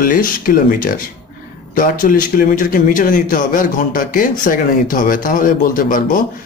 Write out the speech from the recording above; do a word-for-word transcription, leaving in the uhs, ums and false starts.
Kilometre. তো আটচল্লিশ কিলোমিটারকে মিটারে নিতে হবে আর ঘন্টাকে সেকেন্ডে নিতে হবে। তাহলে বলতে পারবো।